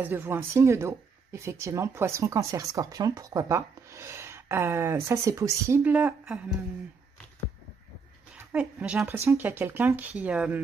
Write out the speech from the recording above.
De vous un signe d'eau, effectivement, poisson, cancer, scorpion, pourquoi pas. Ça, c'est possible. Oui, mais j'ai l'impression qu'il y a quelqu'un qui...